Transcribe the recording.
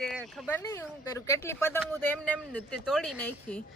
ખબર નહીં હું કરું, કેટલી પતંગો તો એમને એમ તે તોડી નાખી.